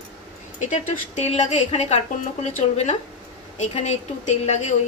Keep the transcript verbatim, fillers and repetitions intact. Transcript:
এটা একটু তেল লাগে, এখানে কার্পণ্য করলে চলবে না, এখানে একটু তেল লাগে ওই।